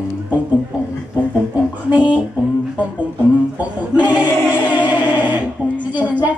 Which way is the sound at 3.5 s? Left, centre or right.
Centre.